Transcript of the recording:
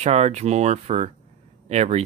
Charge more for everything.